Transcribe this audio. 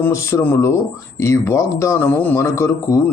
సంవత్సరములో ఈ వాగ్దానము మన కొరకు.